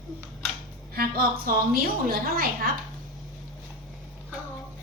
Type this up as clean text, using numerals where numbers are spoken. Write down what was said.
หักออก2 นิ้วเหลือเท่าไหร่ครับ